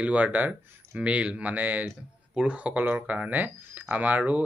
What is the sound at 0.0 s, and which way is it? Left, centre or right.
Speech, right.